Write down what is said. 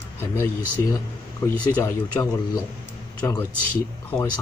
係咩意思呢？個意思就係要將個六將佢切開晒。